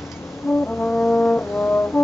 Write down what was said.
(no speech)